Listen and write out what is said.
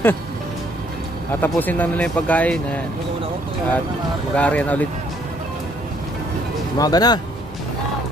At tapusin lang nila yung pagkain. Ayan. At mag-aarya na ulit. Umaga na.